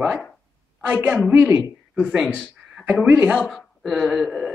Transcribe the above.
Right? I can really do things. I can really help.